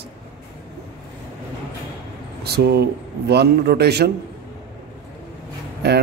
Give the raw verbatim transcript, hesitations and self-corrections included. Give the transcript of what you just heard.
So one rotation. And.